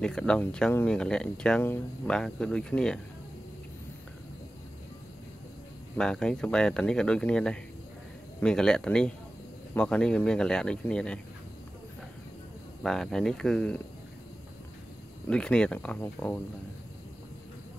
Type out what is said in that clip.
នេះក៏ដោះអញ្ចឹង មានកលៈអញ្ចឹង បាទ គឺដូចគ្នា បាទ។ ឃើញសបែតនេះក៏ដូចគ្នាដែរ មានកលៈតនេះមកខាងនេះវាមានកលៈដូចគ្នាដែរ បាទ។ ហើយនេះគឺដូចគ្នាទាំងអស់បងប្អូន បាទ។